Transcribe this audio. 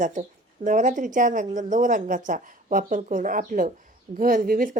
जातं. नवरात्रीच्या 9 रंगाचा वापर करून आपलं घर विविध.